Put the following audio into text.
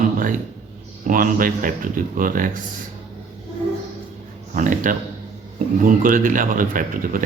By 1 by 5 to the power x, মানে এটা গুণ করে দিলে আবার ওই 5 to the power.